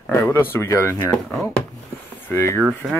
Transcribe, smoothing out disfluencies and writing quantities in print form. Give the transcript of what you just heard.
All right, what else do we got in here? Oh, Figure